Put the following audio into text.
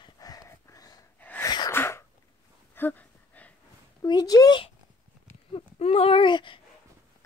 Luigi? Mario.